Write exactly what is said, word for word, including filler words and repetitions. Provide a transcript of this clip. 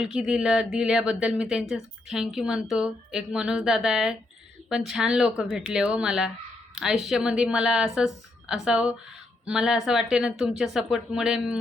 मुलगी दिलं दिल्याबद्दल मी त्यांच्या thank you म्हणतो. एक मनोज दादा आहे, पण छान लोक भेटले हो मला आयुष्यामध्ये. मला असंच असावं, मला असं वाटते ना तुमच्या सपोर्टमुळे.